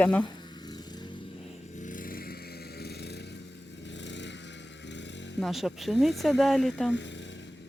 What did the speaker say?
Наша пшениця далі там.